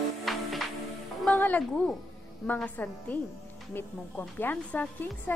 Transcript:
Mangalagu, mangasanting, mitmung kumpiyansa king